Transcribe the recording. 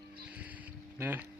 Ne.